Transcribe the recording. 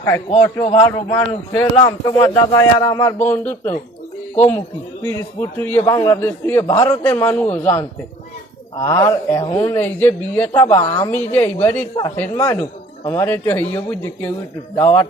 কত ভালো মানুষ এলাম তোমার দাদা আর আমার বন্ধু তো কমুকি পিরিজপুর তুইয়ে বাংলাদেশ তুইয়ে ভারতের মানুষও জানতে। আর এখন এই যে বিয়েটা বা আমি যে এই বাড়ির পাশের মানুষ, আমার একটু হইয়ে বুঝছে কেউ একটু দাওয়াত।